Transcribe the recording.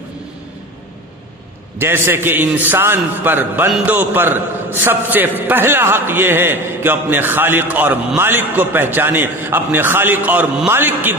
जैसे कि इंसान पर, बंदों पर सबसे पहला हक यह है कि अपने खालिक और मालिक को पहचाने, अपने खालिक और मालिक की।